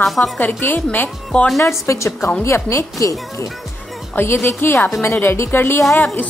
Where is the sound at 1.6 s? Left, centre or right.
Left.